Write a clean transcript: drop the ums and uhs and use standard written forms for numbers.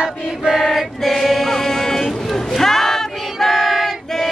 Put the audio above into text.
Happy birthday! Happy birthday!